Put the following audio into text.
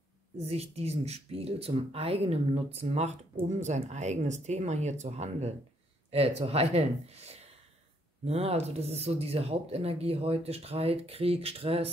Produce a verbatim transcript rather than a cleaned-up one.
sich diesen Spiegel zum eigenen Nutzen macht, um sein eigenes Thema hier zu handeln, äh, zu heilen. Ne? Also das ist so diese Hauptenergie heute, Streit, Krieg, Stress.